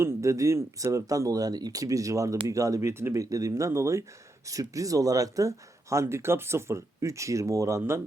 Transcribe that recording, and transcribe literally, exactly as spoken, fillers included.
Dediğim sebepten dolayı, yani iki bir civarında bir galibiyetini beklediğimden dolayı sürpriz olarak da handikap sıfır üç yirmi orandan.